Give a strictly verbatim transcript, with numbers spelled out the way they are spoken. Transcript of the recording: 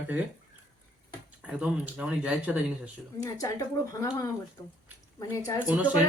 থেকে একদম যেমন যা ইচ্ছা তাই জিনিস এসেছিল। না, চালটা পুরো ভাঙা ভাঙা হতো, মানে চাল কোনো।